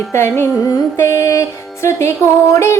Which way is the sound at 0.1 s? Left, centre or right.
Left.